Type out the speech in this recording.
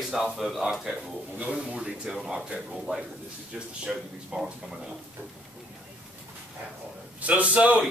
Based off of the octet rule. We'll go into more detail on the octet rule later. This is just to show you these bonds coming up. So sodium.